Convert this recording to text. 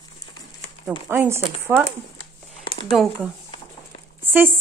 Donc, en une seule fois. Donc, c'est